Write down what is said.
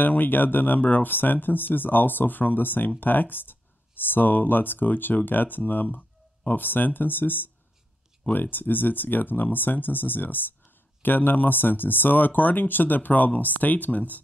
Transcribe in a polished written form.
Then we get the number of sentences also from the same text. So let's go to get num of sentences. Wait, is it get num of sentences? Yes. Get num of sentence. So according to the problem statement,